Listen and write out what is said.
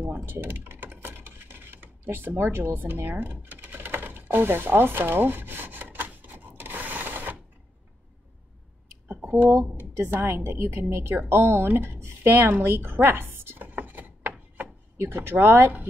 Want to. There's some more jewels in there. Oh, there's also a cool design that you can make your own family crest. You could draw it,